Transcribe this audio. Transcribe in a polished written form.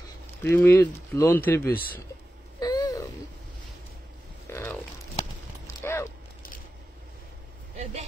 Primi lawn three piece.